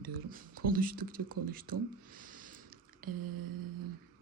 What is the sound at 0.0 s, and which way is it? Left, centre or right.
Speech, right.